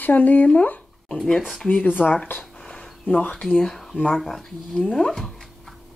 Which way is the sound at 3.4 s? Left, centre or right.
Centre.